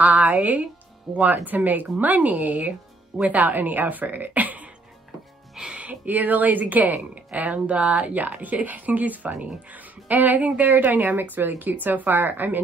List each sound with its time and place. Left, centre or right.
0.0 s speech: right
5.8 s speech: right
7.5 s speech: right